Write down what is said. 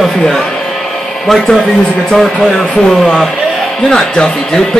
Duffy at? Mike Duffy is a guitar player for, you're not Duffy, dude.